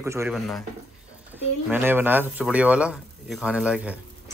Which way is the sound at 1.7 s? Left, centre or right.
Centre.